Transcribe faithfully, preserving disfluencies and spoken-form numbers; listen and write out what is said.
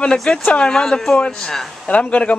Having a good time on the porch, Yeah. and I'm gonna go.